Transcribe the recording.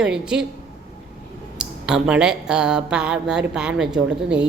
ഒഴിച്ച് നമ്മൾ ഒരു പാൻ വെച്ച് കൊടുത്ത് നെയ്യ്.